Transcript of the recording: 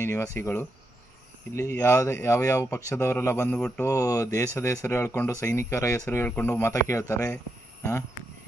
ನಿವಾಸಿಗಳು. ಇಲ್ಲಿ ಯಾವ ಯಾವ ಪಕ್ಷದವರೆಲ್ಲ ಬಂದ್ಬಿಟ್ಟು ದೇಶದ ಹೆಸರು ಹೇಳ್ಕೊಂಡು, ಸೈನಿಕರ ಹೆಸರು ಹೇಳ್ಕೊಂಡು ಮತ ಕೇಳ್ತಾರೆ.